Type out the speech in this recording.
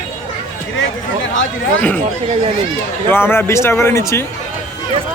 তো আমরা 20 টাকা করে নিচ্ছি।